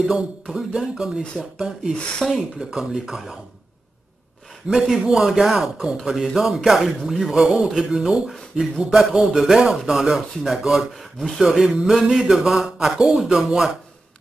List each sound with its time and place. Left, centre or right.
0.1 s speech: centre
2.0 s speech: left
2.3 s speech: centre
4.6 s speech: centre
11.4 s speech: centre